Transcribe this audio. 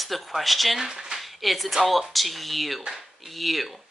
The question is, it's all up to you. You.